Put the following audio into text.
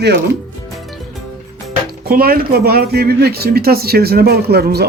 Kolaylıkla baharatlayabilmek için bir tas içerisine balıklarımızı